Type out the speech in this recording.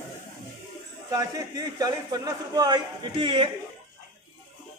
630, 40, 50 रुपये किती?